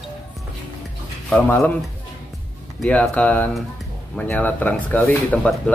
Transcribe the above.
Kalau malam dia akan menyala terang sekali, di tempat gelap.